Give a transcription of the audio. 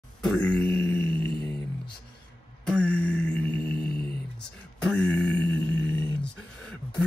Beans. Beans. Beans.